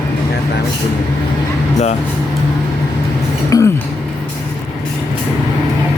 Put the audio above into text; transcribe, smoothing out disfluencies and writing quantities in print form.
หน้าตาไม่คุ้น เหรอ